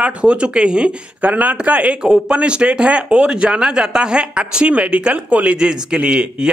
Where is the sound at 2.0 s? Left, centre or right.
Centre.